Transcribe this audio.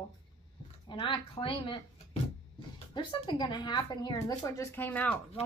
And I claim it. There's something going to happen here. And look what just came out.